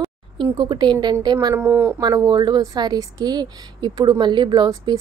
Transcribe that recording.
ఇంకొకటి ఏంటంటే మనము మన ఓల్డ్ శారీస్కి ఇప్పుడు మళ్ళీ బ్లౌజ్ పీస్.